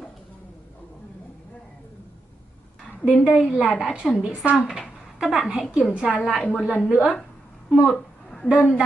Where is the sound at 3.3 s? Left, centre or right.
Centre.